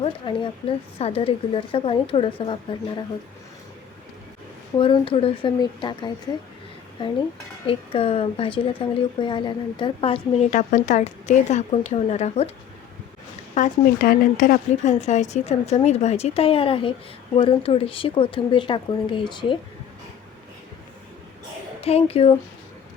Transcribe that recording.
आणि आपलं साधं रेग्युलरचं पाणी थोडंसं वापरणार आहोत. वरून थोडंसं मीठ टाकायचं आहे आणि एक भाजीला चांगली उकळी आल्यानंतर 5 मिनिट आपण ताट ते झाकून ठेवणार आहोत. 5 मिनिटांनंतर आपली फणसाची चमचमीत भाजी तयार आहे. वरून थोडीशी कोथिंबीर टाकून घ्यायची. Thank you.